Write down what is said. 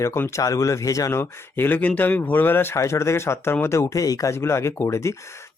এরকম চালগুলো ভেজানো, এগুলো কিন্তু আমি ভোরবেলা 6:30 থেকে 7টার মধ্যে উঠে এই কাজগুলো আগে করে দিই।